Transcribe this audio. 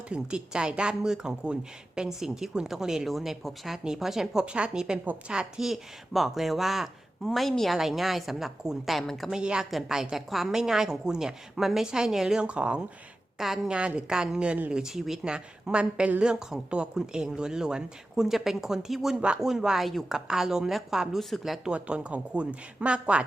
ถึงจิตใจด้านมืดของคุณ เป็นสิ่งที่คุณต้องเรียนรู้ในภพชาตินี้ เพราะฉะนั้นภพชาตินี้เป็นภพชาติที่บอกเลยว่าไม่มีอะไรง่ายสำหรับคุณ แต่มันก็ไม่ยากเกินไป แต่ความไม่ง่ายของคุณเนี่ย มันไม่ใช่ในเรื่องของการงานหรือการเงินหรือชีวิตนะ มันเป็นเรื่องของตัวคุณเองล้วนๆ คุณจะเป็นคนที่วุ่นวะวุ่นวายอยู่กับอารมณ์และความรู้สึกและตัวตนของคุณ มากกว่า